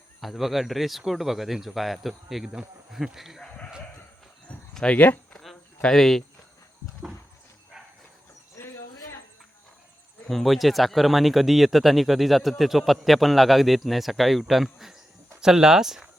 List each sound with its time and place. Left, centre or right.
0.2 s speech: centre
4.7 s speech: centre
5.3 s a sound: centre
5.8 s speech: centre
8.5 s bird: left
10.2 s speech: centre